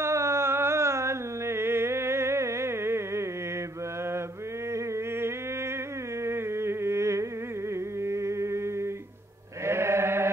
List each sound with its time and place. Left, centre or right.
0.0 s music: right
4.7 s a sound: right
9.7 s chant: right